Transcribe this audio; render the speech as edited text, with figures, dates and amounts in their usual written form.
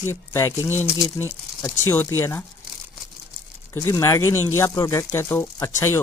ये पैकिंग ही इनकी इतनी अच्छी होती है ना, क्योंकि made in India product है तो अच्छा ही होगा।